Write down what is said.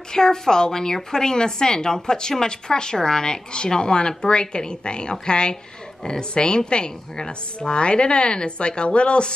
Careful when you're putting this in. Don't put too much pressure on it because you don't want to break anything, okay? And the same thing, we're gonna slide it in. It's like a little